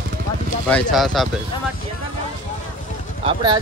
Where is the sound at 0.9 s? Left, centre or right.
Centre.